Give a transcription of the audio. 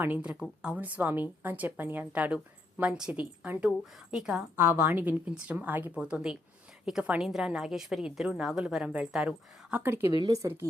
ఫణీంద్రకు. అవును స్వామి అని చెప్పని అంటాడు. మంచిది అంటూ ఇక ఆ వాణి వినిపించడం ఆగిపోతుంది. ఇక ఫణీంద్ర, నాగేశ్వరి ఇద్దరూ నాగులవరం వెళ్తారు. అక్కడికి వెళ్ళేసరికి